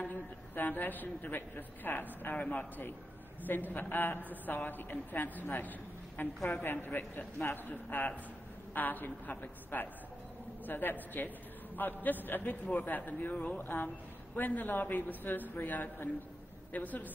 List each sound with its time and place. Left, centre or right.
0.6 s a woman's voice: left